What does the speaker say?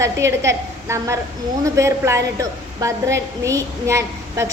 തട്ടിയെടുക്കാൻ നമ്മൾ മൂന്ന് പേർ പ്ലാനിട്ടു. ഭദ്രൻ, നീ, ഞാൻ.